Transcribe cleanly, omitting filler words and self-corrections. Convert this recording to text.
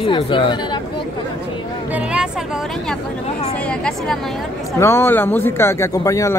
O sea. Pero era poca lo que llevaba. Pero era salvadoreña, pues lo que sea, casi la mayor que No, la música que acompaña a la